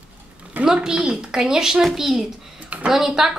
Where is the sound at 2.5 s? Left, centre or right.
Right.